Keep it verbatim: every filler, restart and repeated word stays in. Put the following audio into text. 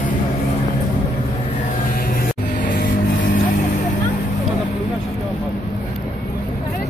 ما دخلوناش.